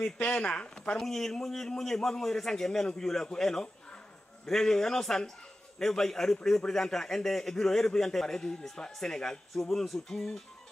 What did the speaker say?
Pena par muñil muñil muñil mo mo resanke men ko jula ko eno région eno san ne bay représentant ende bureau représentant n'est-ce pas, Sénégal so bonun so tout.